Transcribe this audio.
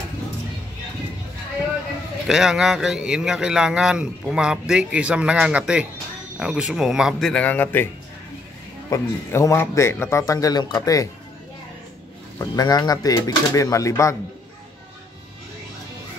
Kaya nga, yun nga kailangan, pumahapdi kaysa nangangati. Ano gusto mo, humahapdi, nangangati. Pag humahapdi, natatanggal yung kate. Pag nangangati, ibig sabihin malibag.